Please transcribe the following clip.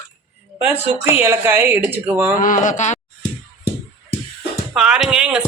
இப்போ சுக்கு ஏலக்காயை இடிச்சுக்குவோம். பாருங்க, எங்கள்.